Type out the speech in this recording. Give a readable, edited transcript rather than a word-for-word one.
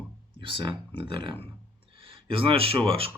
І все недаремно. Я знаю, що важко.